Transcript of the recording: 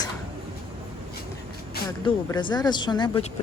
Так, добре, зараз що-небудь.